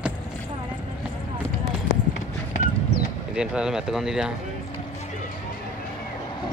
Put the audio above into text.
ఇదేంటో మెత్తగా ఉంది ఇదా.